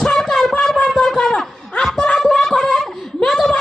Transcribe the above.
সরকার বারবার দরকার। আপনারা দোয়া করেন। মেজো।